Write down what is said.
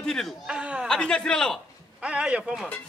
De don. A b'i ɲɛ sira la wa? A y'a yafa n ma.